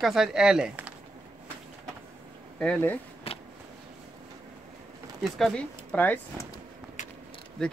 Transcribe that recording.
इसका size L है, L है। इसका भी प्राइस।